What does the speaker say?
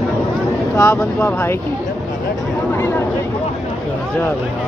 का बनवा भाई, गजब यार।